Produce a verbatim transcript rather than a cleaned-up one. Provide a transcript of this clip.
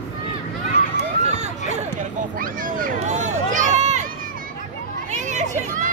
Get a goal from it.